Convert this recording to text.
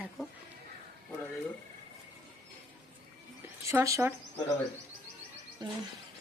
দেখো, সর সর।